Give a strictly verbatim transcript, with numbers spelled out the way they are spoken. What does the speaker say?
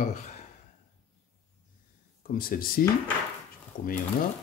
Comme celle-ci, je ne sais pas combien il y en a.